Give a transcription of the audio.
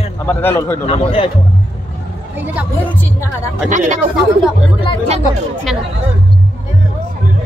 আমাৰ দাদাই ল'ল, নল'লে। নাंगौ नांगौ।